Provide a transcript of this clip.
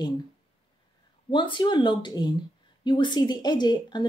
In. Once you are logged in, you will see the edit and the